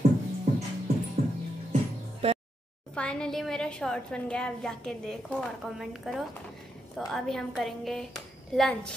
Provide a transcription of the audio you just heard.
Finally मेरा shorts बन गया, अब जाके देखो और कमेंट करो। तो अभी हम करेंगे लंच।